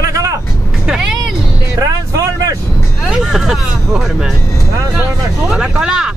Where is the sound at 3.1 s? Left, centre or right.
Centre.